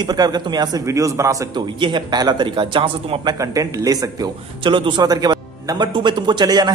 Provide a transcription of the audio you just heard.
प्रकार का तुम यहाँ से वीडियोस बना सकते हो। ये है पहला तरीका जहां से तुम अपना कंटेंट ले सकते हो। चलो दूसरा तरीका, नंबर 2 में तुमको चले जाना।